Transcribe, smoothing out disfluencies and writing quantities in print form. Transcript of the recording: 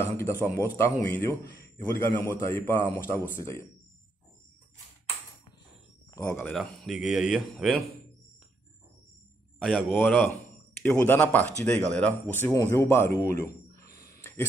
Arranque da sua moto tá ruim, viu? Eu vou ligar minha moto aí pra mostrar vocês aí. Ó, galera, liguei aí, tá vendo? Aí agora, ó, eu vou dar na partida aí, galera. Vocês vão ver o barulho.